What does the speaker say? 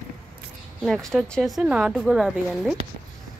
Next వచ్చేసి నాటు గులాబీ అండి.